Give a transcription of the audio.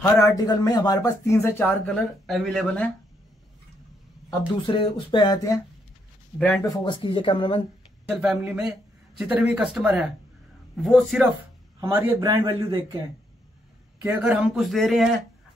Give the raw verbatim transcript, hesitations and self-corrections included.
हर article में हमारे पास तीन से चार कलर अवेलेबल हैं। अब दूसरे उस पर आते हैं, ब्रांड पे फोकस कीजिए कैमरामैन। फैमिली में जितने भी कस्टमर हैं वो सिर्फ हमारी एक ब्रांड वैल्यू देख के हैं कि अगर हम कुछ दे रहे हैं।